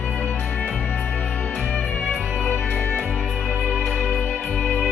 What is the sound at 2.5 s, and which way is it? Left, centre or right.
Music, left.